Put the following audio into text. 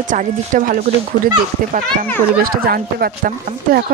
চারিদিকটা ভালো করে ঘুরে দেখতে পারতাম, পরিবেশটা জানতে পারতাম। তো এখন।